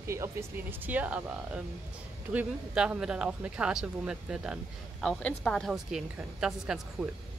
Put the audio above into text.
Okay, obviously nicht hier, aber drüben, da haben wir dann auch eine Karte, womit wir dann auch ins Badhaus gehen können. Das ist ganz cool.